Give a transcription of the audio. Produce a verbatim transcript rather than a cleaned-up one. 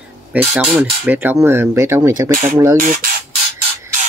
Bé trống này, bé trống, bé trống này chắc bé trống lớn nhất.